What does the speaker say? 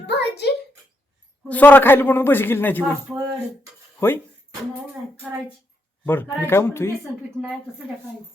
भजी. स्वरा खायला म्हणून भजी केली नाही ती होय. पापड. होय. नाही नाही, करायची. बरं, मी काय म्हणतोय? बेसन पीठ नाही तर संध्याकाळी.